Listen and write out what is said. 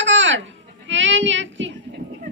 কর। হ্যাঁ, নিয়ে আসছি।